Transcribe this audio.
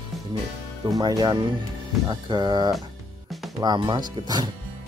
Ini lumayan agak lama, sekitar